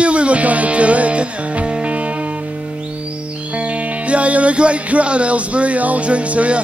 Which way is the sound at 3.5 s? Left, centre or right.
Right.